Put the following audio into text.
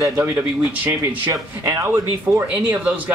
That WWE Championship, and I would be for any of those guys.